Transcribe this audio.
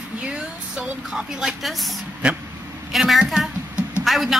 You sold coffee like this? Yep. In America, I would not.